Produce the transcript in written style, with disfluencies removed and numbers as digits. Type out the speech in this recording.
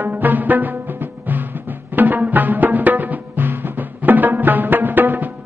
(no speech)